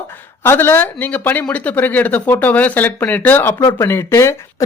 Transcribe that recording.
அதில் நீங்கள் பணி முடித்த பிறகு எடுத்த ஃபோட்டோவை செலக்ட் பண்ணிட்டு அப்லோட் பண்ணிட்டு.